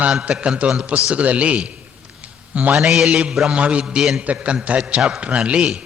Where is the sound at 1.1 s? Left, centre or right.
Right.